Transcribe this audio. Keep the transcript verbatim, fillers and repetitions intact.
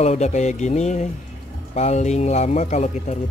Kalau udah kayak gini, paling lama kalau kita